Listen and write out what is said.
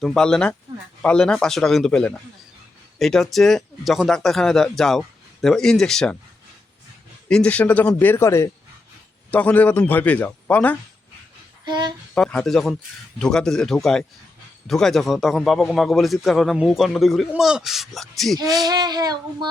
তুমি পারলে না? না। পারলে না, 500 টাকা কিন্তু পেলে না। এটা হচ্ছে যখন ডাক্তারখানায় যাও, দেখবা ইঞ্জেকশনটা যখন বের করে তখন দেখবা তুমি ভয় পেয়ে যাও, পাও না? হ্যাঁ। হাতে যখন ঢোকায় যখন, তখন বাবাকে মাকে বলে চিৎকার করে না, মুখ অন্য দিকে ঘুরে উমা লাগছি। হ্যাঁ হ্যাঁ হ্যাঁ, উমা।